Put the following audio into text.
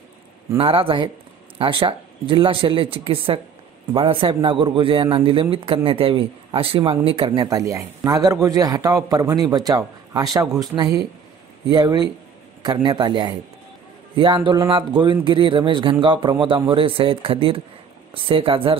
नाराज आहेत. अशा जिल्हा शल्य चिकित्सक बाळासाहेब नागरगोजे यांना निलंबित करण्यात यावे अशी मागणी करण्यात आली आहे. नागरगोजे हटाव परभणी बचाव अशा घोषणाही यावेळी करण्यात आल्या आहेत. या आंदोलनात गोविंदगिरी, रमेश घनगाव, प्रमोद आंबोरे, सय्यद खदीर, शेख अझहर.